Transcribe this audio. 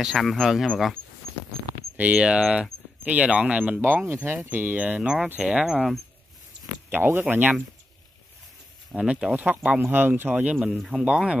Xanh hơn ha bà con. Thì cái giai đoạn này mình bón như thế thì nó sẽ chỗ rất là nhanh, nó chỗ thoát bông hơn so với mình không bón ha.